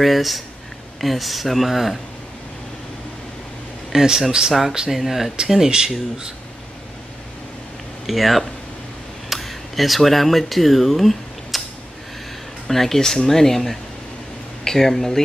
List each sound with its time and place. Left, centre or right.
0.0 s speech: centre
3.9 s speech: centre
4.9 s speech: centre
5.5 s speech: centre
8.1 s speech: centre
12.6 s speech: centre